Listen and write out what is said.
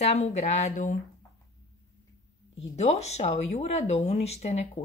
Sam u gradu. I došao Jura do uništene kuće.